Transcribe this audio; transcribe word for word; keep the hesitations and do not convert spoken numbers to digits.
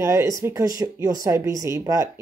Know, it's because you're so busy, but